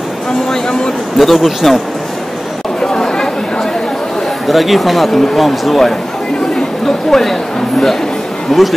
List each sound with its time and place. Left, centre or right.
1.1 s speech: centre
2.8 s chatter: centre
4.5 s speech: centre
7.1 s speech: centre
8.5 s speech: centre